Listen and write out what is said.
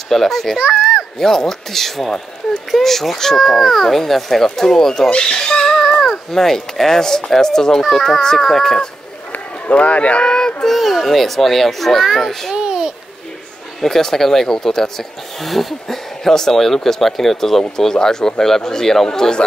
Belefér. Ja, ott is van. Sok-sok autó, mindenféle a túloldal. Melyik? Ez? Ezt az autó tetszik neked? Na várjál. Nézd, van ilyen fajta is. Lukács, neked melyik autó tetszik? Én azt hiszem, hogy a Lukács már kinőtt az autózásból, legalábbis az ilyen autózásból.